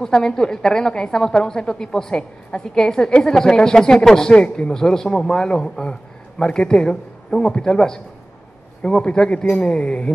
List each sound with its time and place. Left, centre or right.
0.0 s a man's voice: centre